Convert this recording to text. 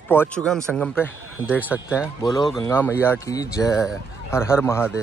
पहुंच चुके हैं हम संगम पे, देख सकते हैं। बोलो गंगा मैया की जय, हर हर महादेव।